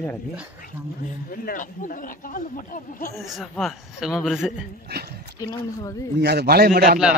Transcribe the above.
செம்ம பெருசு. நீங்க அது வளைய மட்டும்.